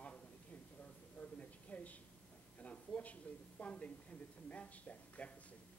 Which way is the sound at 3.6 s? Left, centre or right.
Left.